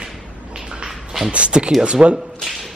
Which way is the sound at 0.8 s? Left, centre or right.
Centre.